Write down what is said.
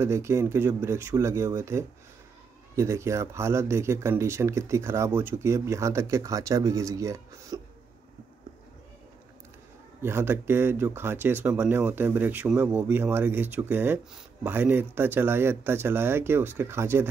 देखिए इनके जो ब्रेक शू लगे हुए थे, ये देखिए आप हालत देखिए, कंडीशन कितनी ख़राब हो चुकी है। यहाँ तक के खांचा भी घिस गया है, यहाँ तक के जो खांचे इसमें बने होते हैं ब्रेक शू में वो भी हमारे घिस चुके हैं। भाई ने इतना चलाया इतना चलाया कि उसके खांचे।